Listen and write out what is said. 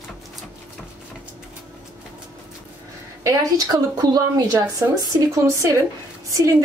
Eğer hiç kalıp kullanmayacaksanız silikonu serin, silindir.